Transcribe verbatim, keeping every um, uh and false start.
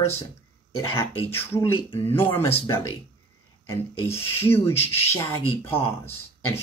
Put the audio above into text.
It had a truly enormous belly and a huge shaggy paws and.